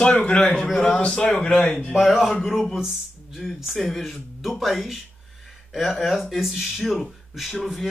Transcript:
Sonho Grande, grupo Sonho Grande. Maior grupo de cerveja do país. É esse estilo, o estilo.